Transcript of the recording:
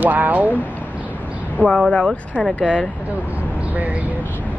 Wow. Wow, that looks kind of good. That looks very good.